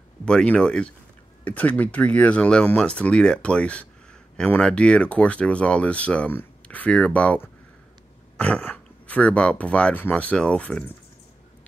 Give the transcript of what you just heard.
But, you know, it took me 3 years and 11 months to leave that place. And when I did, of course, there was all this fear about providing for myself and